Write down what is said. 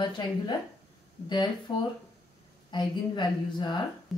Triangular. Therefore, eigenvalues are.